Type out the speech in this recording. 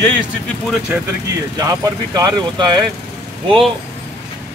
ये स्थिति पूरे क्षेत्र की है, जहां पर भी कार्य होता है वो।